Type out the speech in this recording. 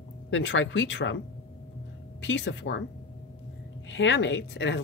Then triquetrum, pisiform, hamate, and it has a